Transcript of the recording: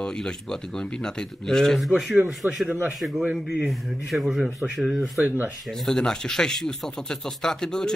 Ilość była tych gołębi na tej liście? Zgłosiłem 117 gołębi, dzisiaj włożyłem 111. Nie? 111. 6 są to straty były, czy